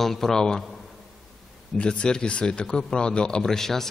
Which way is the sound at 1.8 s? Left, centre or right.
Centre.